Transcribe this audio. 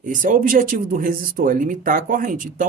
Esse é o objetivo do resistor, é limitar a corrente. Então,